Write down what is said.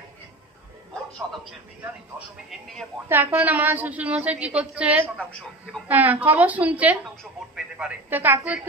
তো এখন আমার শ্বশুর মশাই কি করছে, হ্যাঁ খবর শুনছে। তো কাকু একটু।